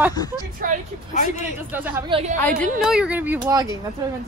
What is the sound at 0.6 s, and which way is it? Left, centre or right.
Speech, right.